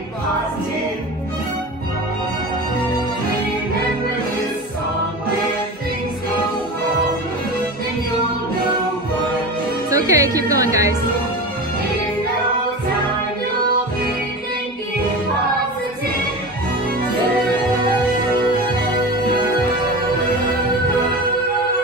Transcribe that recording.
Positive. Remember this song when things go wrong, then you'll know what It's okay, keep going, guys. In no time you'll be thinking positive.